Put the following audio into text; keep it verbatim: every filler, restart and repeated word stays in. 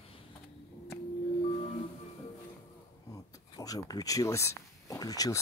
Вот, уже включилось, включился.